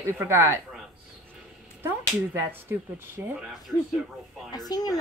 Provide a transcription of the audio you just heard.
We forgot. Don't do that stupid shit. I seen.